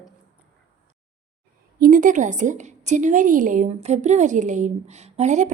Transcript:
ഇന്നത്തെ ക്ലാസ്സിൽ ജനുവരിയിലെയും ഫെബ്രുവരിയിലെയും വളരെ.